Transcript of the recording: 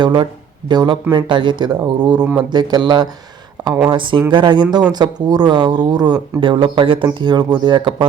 Development ಆಗೈತಿ ಇದು ಅವ್ರ ಊರು. ಮೊದ್ಲೇಕೆಲ್ಲ ಅವ ಸಿಂಗರ್ ಆಗಿಂದ ಒಂದು ಸ್ವಲ್ಪ ಊರು ಅವ್ರ ಊರು ಡೆವಲಪ್ ಆಗೈತೆ ಅಂತ ಹೇಳ್ಬೋದು. ಯಾಕಪ್ಪ.